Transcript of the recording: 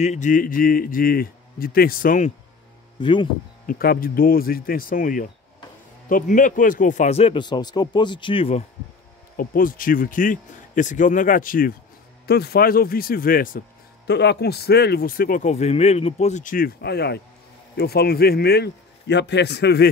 De tensão, viu? Um cabo de 12 de tensão aí, ó. Então a primeira coisa que eu vou fazer, pessoal, isso aqui é o positivo, ó. É o positivo aqui, esse aqui é o negativo. Tanto faz ou vice-versa. Então eu aconselho você colocar o vermelho no positivo. Ai, ai. Eu falo em vermelho e a peça é